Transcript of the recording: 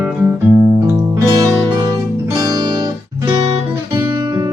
(no speech)